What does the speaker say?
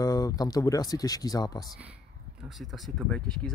Tam to bude asi těžký zápas. Asi to bude těžký.